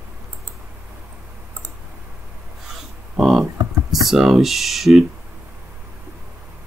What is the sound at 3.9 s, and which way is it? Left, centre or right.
Speech, centre.